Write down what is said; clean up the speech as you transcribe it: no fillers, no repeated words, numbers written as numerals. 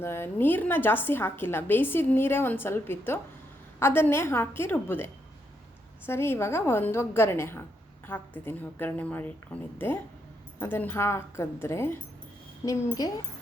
ನೀರನ್ನ ಜಾಸ್ತಿ ಹಾಕಿಲ್ಲ, ಬೇಯಿಸಿದ ನೀರೇ ಒಂದು ಸ್ವಲ್ಪ ಇತ್ತು, ಅದನ್ನೇ ಹಾಕಿ ರುಬ್ಬಿದೆ. ಸರಿ, ಇವಾಗ ಒಂದು ಒಗ್ಗರಣೆ ಹಾಕ್ತಿದ್ದೀನಿ. ಒಗ್ಗರಣೆ ಮಾಡಿ ಇಟ್ಕೊಂಡಿದ್ದೆ, ಅದನ್ನು ಹಾಕಿದ್ರೆ ನಿಮಗೆ.